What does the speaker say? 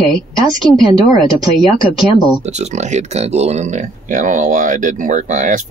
Asking Pandora to play Jakob Campbell. That's just my head kind of glowing in there. Yeah, I don't know why it didn't work when I asked.